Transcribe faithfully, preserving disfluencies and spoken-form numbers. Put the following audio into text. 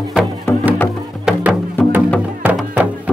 (no speech)